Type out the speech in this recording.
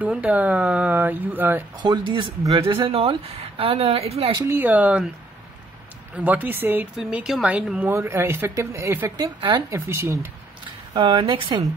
Don't you hold these grudges and all, and it will actually what we say, it will make your mind more effective and efficient. Next thing.